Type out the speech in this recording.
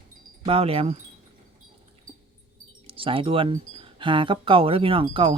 บ้าวแหลม สายด่วน5กับ9แล้วพี่น้อง9